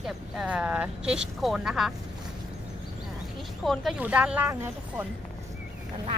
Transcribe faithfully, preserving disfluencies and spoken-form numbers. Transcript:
เก็บเอ่อชีสโคนนะคะ ชีสโคนก็อยู่ด้านล่างนะทุกคน ด้านล่าง